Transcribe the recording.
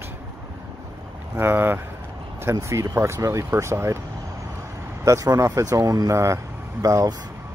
10 feet approximately per side. That's run off its own valve.